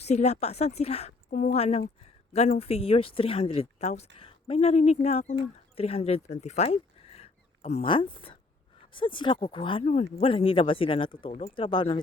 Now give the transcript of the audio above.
Sila pa, saan sila kumuha ng ganong figures, 300,000? May narinig nga ako nun, 325 a month? Saan sila kukuha nun? Wala, hindi na ba sila natutulog? Trabaho na.